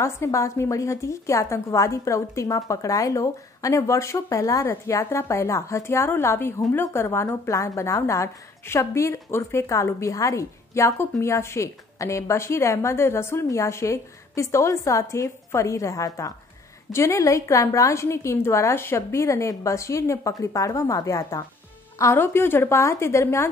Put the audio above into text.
ને બાતમી મળી હતી કે આતંકવાદી પ્રવૃત્તિમાં પકડાયેલો અને વર્ષો પહેલા રથયાત્રા પહેલા હથિયારો લાવી હુમલો કરવાનો પ્લાન બનાવનાર શબ્બીર ઉર્ફે કાલુ બિહારી યાકુબ મિયા શેખ અને બશીર અહેમદ રસુલ મિયા શેખ પિસ્તોલ સાથે ફરી રહ્યા હતા, જેને લઈ ક્રાઇમ બ્રાન્ચની ટીમ દ્વારા શબ્બીર અને બશીરને પકડી પાડવામાં આવ્યા હતા. આરોપીઓ ઝડપાયા તે દરમિયાન.